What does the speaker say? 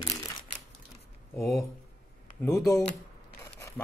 O noodle.